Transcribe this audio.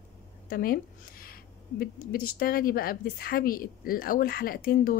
تمام. بتشتغلي بقى، بتسحبي الأول حلقتين دول.